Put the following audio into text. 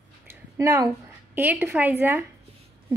Now 8 5 za.